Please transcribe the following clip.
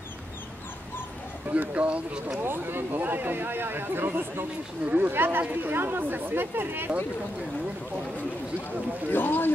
Die kamer staat aan de buitenkant. Dat is een rode kamer. Ja, dat is allemaal smetten. Buitenkant en gewoon een pas in het gezicht. Ja.